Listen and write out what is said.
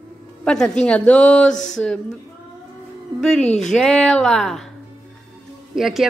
Batatinha doce, berinjela. E aqui a